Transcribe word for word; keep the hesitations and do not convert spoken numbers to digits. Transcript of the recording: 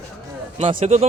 না, সে তো।